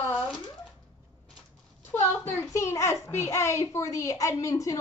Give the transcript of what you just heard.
12-13 SPA for the Edmonton